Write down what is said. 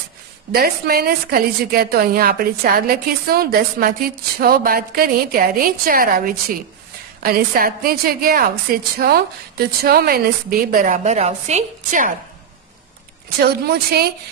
10 minus ખાલી જગ્યા, તો અહીંયા આપણે 4 લખીશું. 10માંથી 6 બાદ કરીએ ત્યારે 4 આવે છે અને 7ની જગ્યાએ આવશે 6, તો 6 માઇનસ 2 બરાબર આવશે 4. 14મું છે.